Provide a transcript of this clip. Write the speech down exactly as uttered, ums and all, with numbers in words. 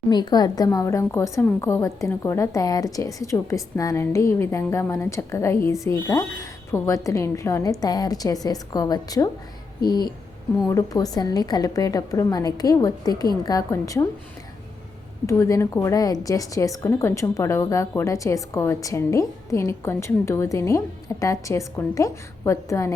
మీకు అర్థం అవడం కోసం ఇంకో ఒత్తిని కూడా తయారు చేసి చూపిస్తున్నానండి. ఈ విధంగా మనం చక్కగా ఈజీగా పువ్వొత్తులు ఇంట్లోనే తయారు చేసేసుకోవచ్చు. ఈ మూడు పూసల్ని కలిపేటప్పుడు మనకి ఒత్తికి ఇంకా కొంచెం దూదిని కూడా అడ్జస్ట్ చేసుకుని కొంచెం పొడవుగా కూడా చేసుకోవచ్చండి. దీనికి కొంచెం దూదిని అటాచ్ చేసుకుంటే ఒత్తు అనేది.